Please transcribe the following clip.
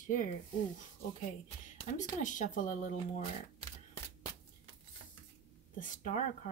Here. Ooh, okay. I'm just gonna shuffle a little more. The Star card.